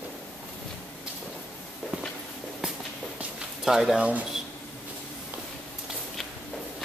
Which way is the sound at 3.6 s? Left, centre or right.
Centre.